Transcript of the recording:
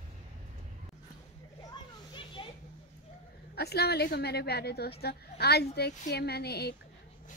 अस्सलाम वालेकुम मेरे प्यारे दोस्तों, आज देखिए मैंने एक